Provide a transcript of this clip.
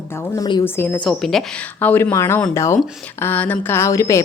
ഉണ്ടാവും, നമ്മൾ യൂസ് ചെയ്യുന്ന സോപ്പിന്റെ ആ ഒരു മണം ഉണ്ടാവും. നമുക്ക് ആ ഒരു